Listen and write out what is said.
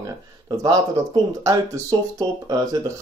Dat water dat komt uit de softtop, er zit een